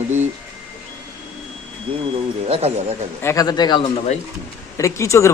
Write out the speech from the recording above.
যে উড়ে উড়ে 1000, 1000। 1000 টাকা কালদম না ভাই? এটা কি চোখের?